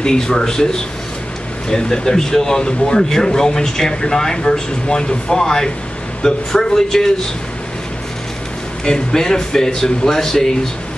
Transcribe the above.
These verses, and they're still on the board here. Romans chapter 9, verses 1 to 5. The privileges and benefits and blessings